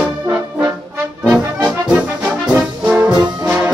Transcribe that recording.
(no speech)